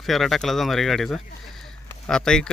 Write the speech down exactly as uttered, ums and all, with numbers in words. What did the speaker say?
फेरा टाकला जाणार आहे गाडीचा. आता एक.